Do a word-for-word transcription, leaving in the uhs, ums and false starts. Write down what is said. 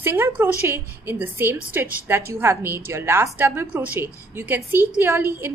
Single crochet in the same stitch that you have made your last double crochet. You can see clearly in